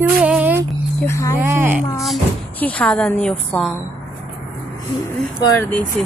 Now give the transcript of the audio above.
Yes. Mom. He had a new phone. But this is.